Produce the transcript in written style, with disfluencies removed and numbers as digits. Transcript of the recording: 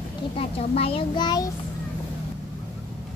Kita coba yuk guys.